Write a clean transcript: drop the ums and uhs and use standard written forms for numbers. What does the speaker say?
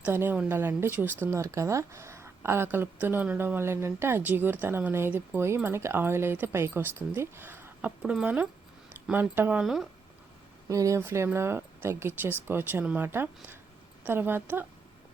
కలుపుతూనే ఉండాలండి. చూస్తున్నారు కదా, అలా కలుపుతూనే ఉండడం వల్ల ఏంటంటే ఆ జిగురుతనం అనేది పోయి మనకి ఆయిల్ అయితే పైకి వస్తుంది. అప్పుడు మనం మంటను మీడియం ఫ్లేమ్లో తగ్గించేసుకోవచ్చు అనమాట. తర్వాత.